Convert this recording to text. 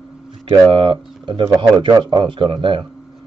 We've got another Holo Giants. Oh, it's gone on now.